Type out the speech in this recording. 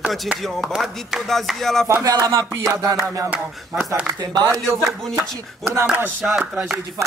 Cantinho de lombada e todas e ela favela mapeada na minha mão. Mais tarde tem baile, eu vou bonitinho, vou na mancha, traje de.